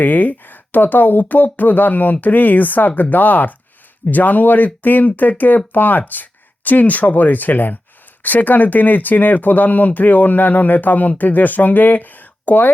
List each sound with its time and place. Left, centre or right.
0.0 s speech: left